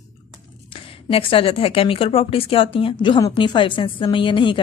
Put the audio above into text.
Next आ जाता है chemical properties क्या होती हैं, जो हम अपनी फाइव सेंसेस से मुहैया नहीं कर।